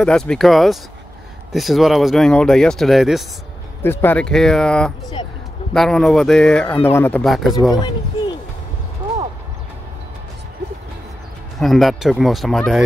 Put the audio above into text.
That's because this is what I was doing all day yesterday. This paddock here, that one over there, and the one at the back as well. And that took most of my day.